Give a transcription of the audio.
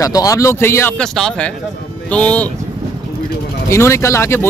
तो आप लोग थे, ये आपका स्टाफ है, तो इन्होंने कल आके।